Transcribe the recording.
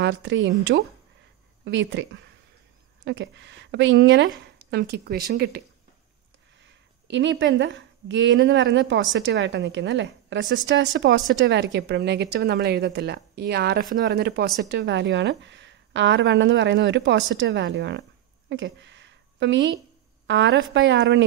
R3 into V3. Okay, അപ്പോൾ ഇങ്ങനെ നമുക്ക് ഇക്വേഷൻ കിട്ടി. ഇനിയിപ്പോൾ എന്താ, ഗെയിൻ എന്ന് പറയുന്നത് പോസിറ്റീവായിട്ടാണ് നിൽക്കുന്നത് അല്ലേ? റെസിസ്റ്റേഴ്സ് പോസിറ്റീവ് ആയിരിക്കും എപ്പോഴും, നെഗറ്റീവ് നമ്മൾ എഴുതത്തില്ല. ഈ RF എന്ന് പറയുന്നൊരു പോസിറ്റീവ് വാല്യൂ ആണ്, R1 എന്ന് പറയുന്ന ഒരു പോസിറ്റീവ് വാല്യൂ ആണ്. ഓക്കെ, അപ്പം ഈ RF by R1.